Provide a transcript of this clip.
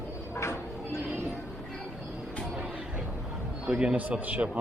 Burada gene satış yapan.